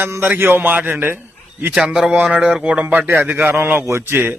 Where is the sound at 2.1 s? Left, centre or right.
Right.